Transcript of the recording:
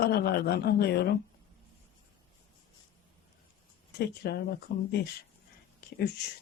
Aralardan alıyorum. Tekrar bakın 1 2 3.